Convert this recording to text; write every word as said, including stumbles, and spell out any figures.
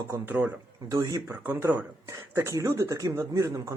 Контролю, до гіперконтролю. Такі люди таким надмірним.